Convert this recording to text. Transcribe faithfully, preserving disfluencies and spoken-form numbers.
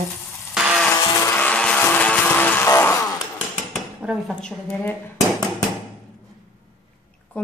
Ora vi faccio vedere.